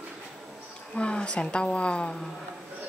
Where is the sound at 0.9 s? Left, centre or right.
Left.